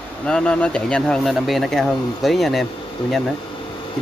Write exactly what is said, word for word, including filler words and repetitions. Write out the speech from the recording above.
Nó nó nó chạy nhanh hơn nên ampere nó cao hơn một tí nha anh em, tua nhanh đấy.